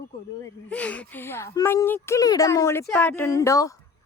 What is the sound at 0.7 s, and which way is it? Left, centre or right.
A woman's voice, centre.